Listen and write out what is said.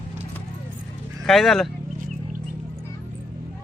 काय झालं?